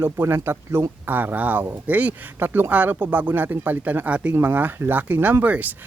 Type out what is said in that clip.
Loob po ng 3 araw. Okay? 3 araw po bago natin palitan ang ating mga lucky numbers.